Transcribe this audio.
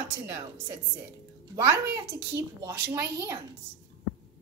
To know, said Sid. Why do I have to keep washing my hands?